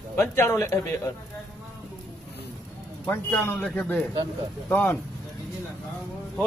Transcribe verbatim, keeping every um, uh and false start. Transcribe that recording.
પંચાણું લે બે. પંચાણું લેખે બે, ત્રણ.